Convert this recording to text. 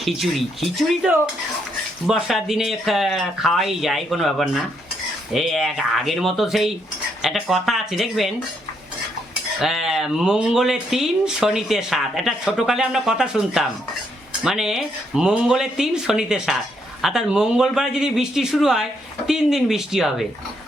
খিচুড়ি। খিচুড়ি তো বর্ষার দিনে খাওয়াই যায়, কোনো ব্যাপার না। এই এক আগের মতো সেই একটা কথা আছে দেখবেন, মঙ্গলে 3 শনিতে 7। একটা ছোটোকালে আমরা কথা শুনতাম, মানে মঙ্গলে 3 শনিতে 7, অর্থাৎ মঙ্গলবার যদি বৃষ্টি শুরু হয় 3 দিন বৃষ্টি হবে।